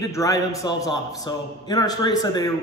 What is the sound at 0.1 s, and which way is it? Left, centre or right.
A man's voice, centre.